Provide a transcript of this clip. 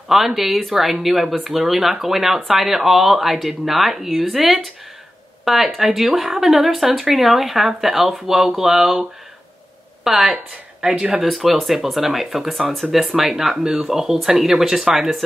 On days where I knew I was literally not going outside at all, I did not use it. But I do have another sunscreen now. I have the e.l.f. WoGlow, but I do have those foil samples that I might focus on. So this might not move a whole ton either, which is fine. This